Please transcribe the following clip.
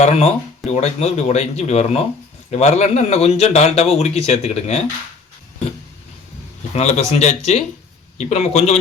வரணும். இப்படி உடைக்கும் போது இப்படி உடைஞ்சி இப்படி வரணும். இப்படி வரலன்னா இன்னும் கொஞ்சம் டால்டாவை உருக்கி சேர்த்துக்கிடுங்க. இப்போ நல்லா பிசைஞ்சாச்சு. இப்போ நம்ம கொஞ்சம்.